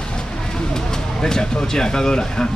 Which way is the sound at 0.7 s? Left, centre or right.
Centre.